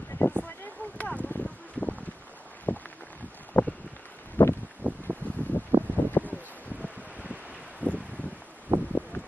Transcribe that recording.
Заслоняй вулкан, он другой.